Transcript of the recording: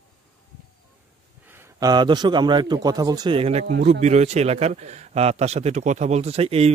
দর্শক, আমরা একটু কথা বলছি, এখানে এক মুরব্বী রয়েছে এলাকার, তার সাথে একটু কথা বলতে চাই। এই